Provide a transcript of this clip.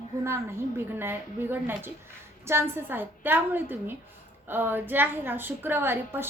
होणार नाही, बिघडण्याचे चान्सेस आहेत. त्यामुळे तुम्ही जे आहे ना शुक्रवारी.